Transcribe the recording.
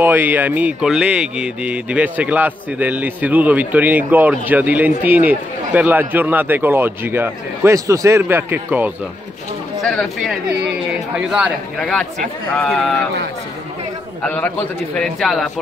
Poi ai miei colleghi di diverse classi dell'Istituto Vittorini Gorgia di Lentini per la giornata ecologica. Questo serve a che cosa? Serve al fine di aiutare i ragazzi alla raccolta differenziata, a